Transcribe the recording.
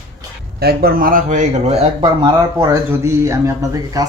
একবার মারা হয়ে গেল। একবার মারার পরে যদি আমি আপনাদেরকে কাছ